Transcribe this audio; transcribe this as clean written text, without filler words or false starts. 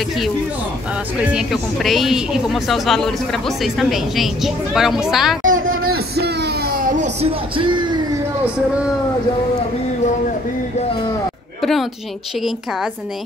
Aqui as coisinhas que eu comprei e vou mostrar os valores pra vocês também, gente. Bora almoçar? Vamos nessa! Alô, cidadinha, alô, Ceilândia, alô, meu amigo, alô, minha amiga. Pronto, gente, cheguei em casa, né?